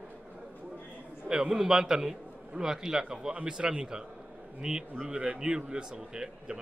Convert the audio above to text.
Ayiwa, minnu b'an tanu, olu hakili la k'a fɔ an bɛ sira min kan, ni olu yɛrɛ n'i y'olu yɛrɛ sago kɛ jamana.